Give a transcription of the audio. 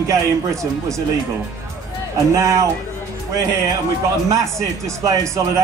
Gay in Britain was illegal. And now we're here and we've got a massive display of solidarity.